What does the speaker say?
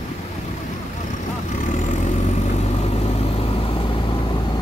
(no speech)